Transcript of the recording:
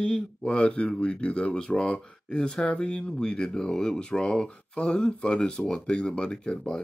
What did we do that was wrong? Is having, we didn't know it was wrong. Fun, fun is the one thing that money can't buy.